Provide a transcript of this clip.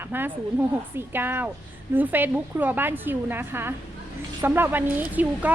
350 6649 หรือ Facebook ครัวบ้านคิวนะคะ สำหรับวันนี้คิวก็